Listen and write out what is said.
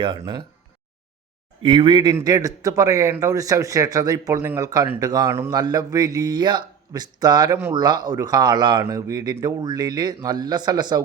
ആണ്. ഈ വീടിന്റെ അടുത്ത് പറയേണ്ട ഒരു സവിശേഷത ഇപ്പോൾ നിങ്ങൾ കണ്ടു കാണും. നല്ല വലിയ വിസ്താരമുള്ള ഒരു ഹാളാണ്. വീടിന്റെ ഉള്ളിൽ നല്ല സ്ഥല.